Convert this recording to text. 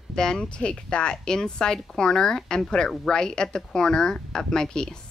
Then take that inside corner and put it right at the corner of my piece.